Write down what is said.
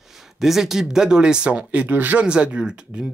Des équipes d'adolescents et de jeunes adultes d'une